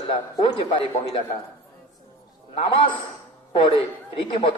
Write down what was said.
ওই যে পারি মহিলাটা নামাজ পড়ে রীতিমতো।